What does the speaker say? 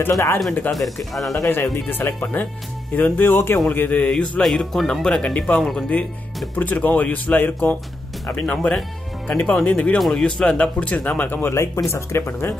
இடத்துல வந்து ஏர் வெண்ட்டுக்காக இருக்குது. அதனால தான் நான் வந்து இது செலக்ட் பண்ணேன். இது வந்து ஓகே, உங்களுக்கு இது யூஸ்ஃபுல்லாக இருக்கும் நம்புறேன். கண்டிப்பாக உங்களுக்கு வந்து இது பிடிச்சிருக்கும், ஒரு யூஸ்ஃபுல்லாக இருக்கும் அப்படின்னு நம்புறேன். கண்டிப்பாக வந்து இந்த வீடியோ உங்களுக்கு யூஸ்ஃபுல்லாக இருந்தால், பிடிச்சிருந்தா மறக்காம ஒரு லைக் பண்ணி சப்ஸ்கிரைப் பண்ணுங்க.